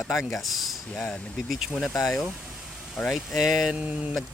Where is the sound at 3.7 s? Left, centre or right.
Right.